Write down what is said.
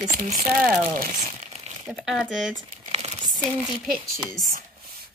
This themselves. They've added Sindy pictures.